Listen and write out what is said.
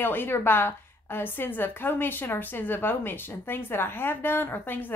Either by sins of commission or sins of omission, things that I have done or things that